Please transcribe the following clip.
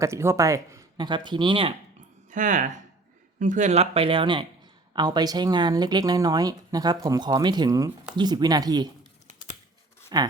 กติทั่วไปนะครับ ทีนี้เนี่ย ถ้า เพื่อนๆรับไปแล้วเนี่ย เอาไปใช้งานเล็กๆ น้อยๆนะครับ ผมขอไม่ถึง 20 วินาที